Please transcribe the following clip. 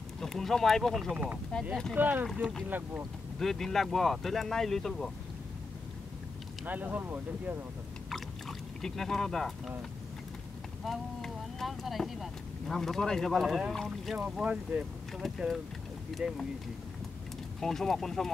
তো কোন সময় আইবো, কোন সময়? এই তো আর 2 দিন লাগবো। 2 দিন লাগবো, তাইলে আর নাই লই চলবো। নাইলে চলবো, এটা ঠিক আছে কথা। ঠিক না সরদা? হ্যাঁ। বাবু, নাম সরাইছি বা। নামটা সরাইছে ভালো করে। এখন যে বহা দিছে, ফুটতে বাচ্চা পিটাই মুগিয়েছি। কোন সময়, কোন সময়?